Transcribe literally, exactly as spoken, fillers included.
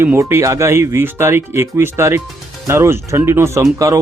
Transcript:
મોટી આગાહી. વીસ તારીખ, એકવીસ તારીખના રોજ ઠંડીનો ચમકારો.